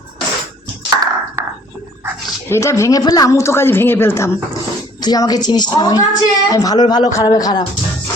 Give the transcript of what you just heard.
এটা ভেঙে ফেলে আমি তো কাজ ভেঙে ফেলতাম। তুই আমাকে চিনিস না, আমি ভালোর ভালো, খারাপে খারাপ।